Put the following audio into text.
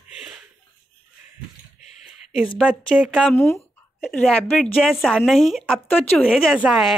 इस बच्चे का मुंह रैबिट जैसा नहीं, अब तो चूहे जैसा है।